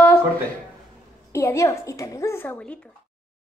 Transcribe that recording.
Corte. Y adiós. Y también con sus abuelitos.